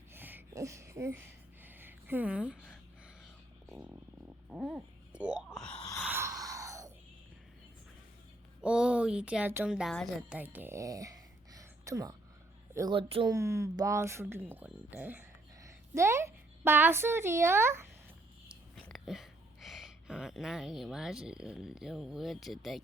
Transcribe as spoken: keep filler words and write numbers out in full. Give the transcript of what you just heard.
응. 오, 이제야 좀 나아졌다, 이게. 잠깐만, 이거 좀 마술인 것 같은데. 네? 마술이요? 아, 나 이게 마술인지 모르겠다.